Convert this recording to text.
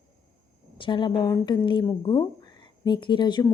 చాలా బాగుంటుంది ముగ్గు. మీకు ఈరోజు.